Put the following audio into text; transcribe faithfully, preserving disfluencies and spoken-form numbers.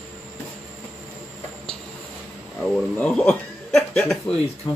I wouldn't know. Truthfully, he's come.